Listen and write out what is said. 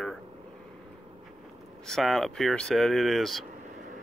Sign up here said it is.